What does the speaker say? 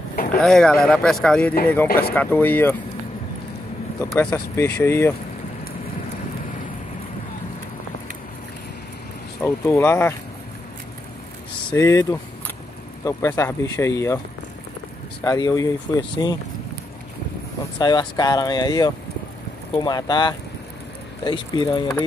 Aí, galera, a pescaria de negão pescador aí, ó. Tô com essas peixes aí, ó. Soltou lá cedo. Tô com essas bichas aí, ó. Pescaria hoje aí foi assim. Quando saiu as caranhas aí, ó. Ficou matar. Três piranhas ali.